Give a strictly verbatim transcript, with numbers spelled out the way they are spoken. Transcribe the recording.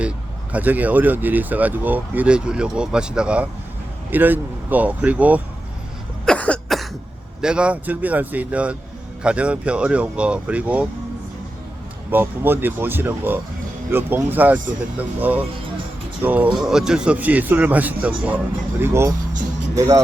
가정에 어려운 일이 있어가지고 위로해 주려고 마시다가 이런 거, 그리고 내가 증명할 수 있는 가정형편 어려운 거, 그리고 뭐 부모님 모시는 거, 이런 봉사활동 했던 거, 또 어쩔 수 없이 술을 마셨던 거, 그리고 내가.